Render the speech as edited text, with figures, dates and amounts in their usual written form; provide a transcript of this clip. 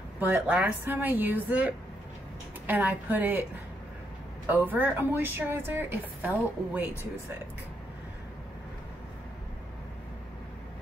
But last time I used it and I put it over a moisturizer, it felt way too thick.